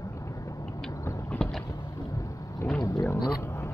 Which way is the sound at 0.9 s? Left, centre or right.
Left.